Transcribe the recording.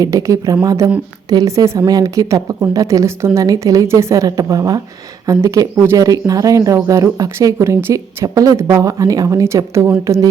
బిడ్డకి ప్రమాదం తెలిసే సమయానికి తప్పకుండా తెలుస్తుందని తెలియజేశారట బావ. అందుకే పూజారి నారాయణరావు గారు అక్షయ్ గురించి చెప్పలేదు బావ అని అవని చెప్తూ ఉంటుంది.